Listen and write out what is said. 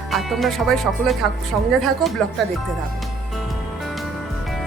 আর তোমরা সবাই সকলে সঙ্গে থাকো, ব্লগটা দেখতে থাকো।